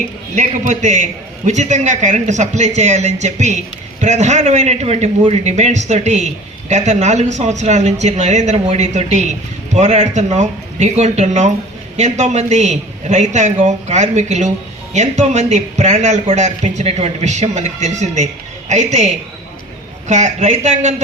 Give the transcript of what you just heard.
లేకపోతే ఉచితంగా current supply చేయాలని చెప్పి ప్రధానమైనటువంటి 3 డిమాండ్స్ తోటి గత 4 సంవత్సరాల నుంచి నరేంద్ర మోడీ తోటి పోరాడుతున్నాం, ఢీకొంటున్నాం. ఎంతోమంది రైతాంగం, కార్మికులు ఎంతోమంది ప్రాణాలు కూడా అర్పించినటువంటి విషయం మనకు తెలిసిందే. అయితే రైతాంగంతో